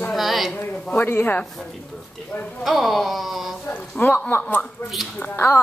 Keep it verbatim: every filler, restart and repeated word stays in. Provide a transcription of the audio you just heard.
Hi. What do you have? Happy birthday. Oh. Mwah, mwah, mwah. Oh.